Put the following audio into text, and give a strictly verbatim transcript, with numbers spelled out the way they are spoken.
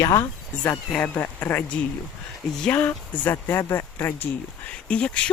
Я за тебе радію. Я за тебе радію. І якщо